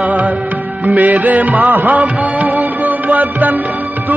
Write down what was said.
मेरे महबूब वतन।